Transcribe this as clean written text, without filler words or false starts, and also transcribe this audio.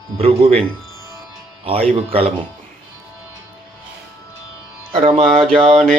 பிருகுவின் ஆய்வுக்களமும். ரமாஜானே.